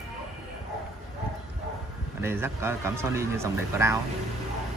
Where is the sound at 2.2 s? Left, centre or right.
Centre.